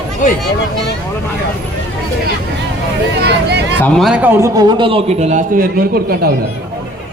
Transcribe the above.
സമ്മാനൊക്കെ അവിടുന്ന് പോകുന്നുണ്ടോ നോക്കിട്ടോ, ലാസ്റ്റ് വരുന്നവർക്ക് കൊടുക്കണ്ടാവില്ല.